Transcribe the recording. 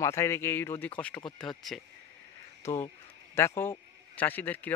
মাথায় রেখে এই রোদই কষ্ট করতে হচ্ছে। তো দেখো চাষিদের কীরকম।